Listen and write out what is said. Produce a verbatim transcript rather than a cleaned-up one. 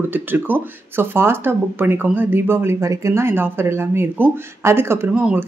கொடுத்துட்ருக்கோம். ஸோ ஃபாஸ்ட்டாக புக் பண்ணிக்கோங்க. தீபாவளி வரைக்கும் தான் இந்த ஆஃபர் எல்லாமே இருக்கும். அதுக்கப்புறமா உங்களுக்கு.